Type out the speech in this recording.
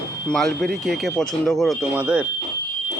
Mulberry কে কে পছন্দ করো তোমাদের?